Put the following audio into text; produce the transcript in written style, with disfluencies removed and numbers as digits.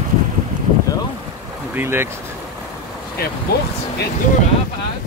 Zo. Relaxed. Scherpe bocht, rechtdoor, haven uit.